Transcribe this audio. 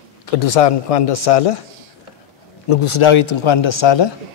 ቅዱሳን እንኳን ደስ አለ። ንጉሥ ዳዊት እንኳን ደስ አለ።